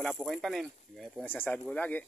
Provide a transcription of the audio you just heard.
Wala po kayong tanim, gaya po na sinasabi ko lagi.